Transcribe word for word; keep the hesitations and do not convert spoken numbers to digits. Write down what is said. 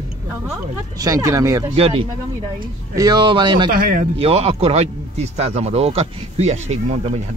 Aha, hát Senki nem ért. Gödi. Meg a Mira is. Jó, van, én meg... A helyed. Jó, akkor hagyj tisztázom a dolgokat. Hülyeség mondtam, hogy hát.